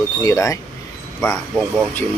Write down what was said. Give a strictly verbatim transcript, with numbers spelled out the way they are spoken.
ដូចគ្នាដែរបាទបងបងជា